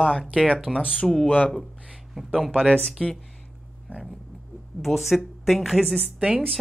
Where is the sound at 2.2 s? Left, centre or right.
Centre.